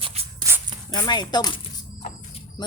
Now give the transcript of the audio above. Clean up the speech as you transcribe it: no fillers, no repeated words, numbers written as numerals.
หน่อไม้ต้ม